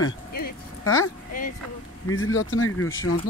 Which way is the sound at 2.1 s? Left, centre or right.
Left.